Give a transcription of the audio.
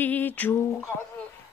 Giù.